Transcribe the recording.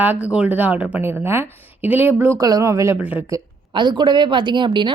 Black gold தான் order பண்ணியிருந்தேன். இதுலேயே ப்ளூ கலரும் அவைலபிள் இருக்குது. அது கூடவே பார்த்தீங்க அப்படின்னா.